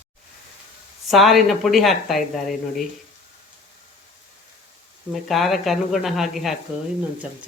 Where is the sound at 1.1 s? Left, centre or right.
Centre.